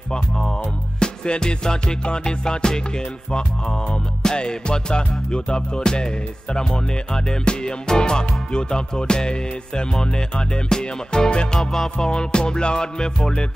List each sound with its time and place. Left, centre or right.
0.9 s music: left
4.2 s music: centre